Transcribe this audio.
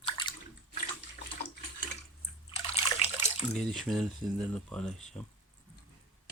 Gelişmeleri sizlerle paylaşacağım.